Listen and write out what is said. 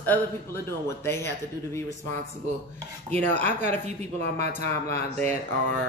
Other people are doing what they have to do to be responsible. You know, I've got a few people on my timeline that are